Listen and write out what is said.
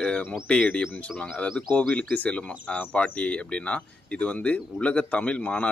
மொட்டையடி அப்படின்னு சொல்லுவாங்க. அதாவது கோவிலுக்கு செல்லும் பாட்டி அப்படின்னா இது வந்து உலக தமிழ் மாநாடு.